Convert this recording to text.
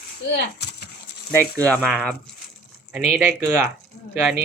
เกลือ ได้เกลือมาครับ อันนี้ได้เกลือ เกลือนี้